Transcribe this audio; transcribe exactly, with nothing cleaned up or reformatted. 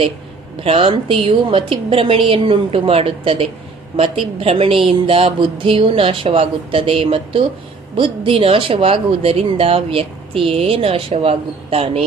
ಭ್ರಾಂತಿಯು ಮತಿಭ್ರಮಣೆಯನ್ನುಂಟು ಮಾಡುತ್ತದೆ. ಮತಿಭ್ರಮಣೆಯಿಂದ ಬುದ್ಧಿಯು ನಾಶವಾಗುತ್ತದೆ ಮತ್ತು ಬುದ್ಧಿ ನಾಶವಾಗುವುದರಿಂದ ವ್ಯಕ್ತಿಯೇ ನಾಶವಾಗುತ್ತಾನೆ.